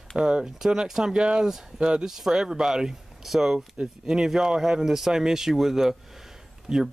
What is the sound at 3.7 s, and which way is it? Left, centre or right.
Speech, centre.